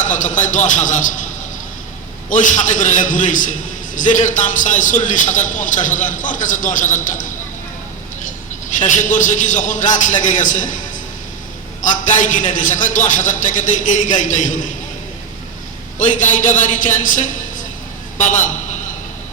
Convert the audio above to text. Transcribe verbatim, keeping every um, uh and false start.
কত? কয় দশ হাজার। ওই সাথে করে ঘুরেইছে, যেটার দাম চায় চল্লিশ হাজার পঞ্চাশ হাজার, ওর কাছে দশ হাজার টাকা। শেষে করছে কি, যখন রাত লেগে গেছে আর গাই কিনে দিয়েছে, কয় দশ হাজার টাকাতে এই গাইটাই হবে। ওই গাইটা বাড়িতে আনছে বাবা।